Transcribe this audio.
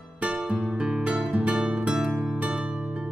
(no speech)